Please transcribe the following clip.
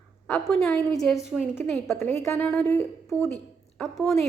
അപ്പോൾ ഞാൻ ഇന്ന് വിചാരിച്ചു എനിക്ക് നെയ്പ്പത്തൽ കഴിക്കാനാണൊരു പൂതി. അപ്പോൾ.